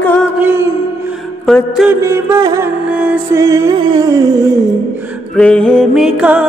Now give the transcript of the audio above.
कभी पत्नी बहन से, प्रेमिका।